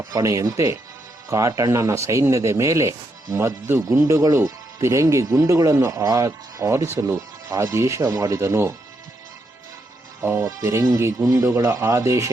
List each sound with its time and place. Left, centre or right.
0.0 s speech: right
10.2 s speech: right